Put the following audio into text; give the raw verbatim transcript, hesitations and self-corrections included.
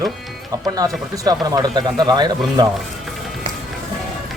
ಅಪ್ಪಣ್ಣಾಚ ಪ್ರತಿಷ್ಠಾಪನೆ ಮಾಡಿರ್ತಕ್ಕಂಥ ರಾಯರ ಬೃಂದಾವನ.